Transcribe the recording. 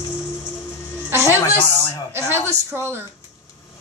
A headless crawler.